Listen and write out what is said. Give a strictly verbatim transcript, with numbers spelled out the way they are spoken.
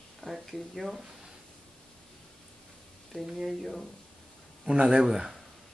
A que yo tenía yo una deuda.